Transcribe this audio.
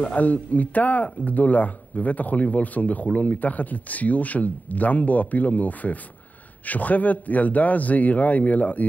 על מיטה גדולה בבית החולים וולפסון בחולון, מתחת לציור של דמבו הפיל המעופף, שוכבת ילדה זעירה עם.